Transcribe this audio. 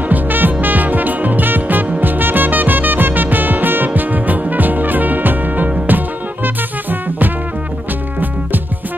(no speech)